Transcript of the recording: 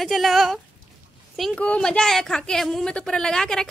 चलो सिंकू, मजा आया खा के, मुंह में तो पूरा लगा के रखा।